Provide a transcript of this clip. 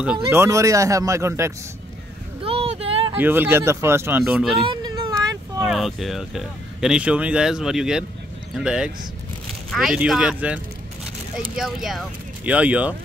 Okay. Don't worry, I have my contacts. Go there. You will get the first one, don't worry. Stand in the line for us. Okay. Can you show me guys what you get in the eggs? What did you get, Zen? A yo-yo. Yo-yo?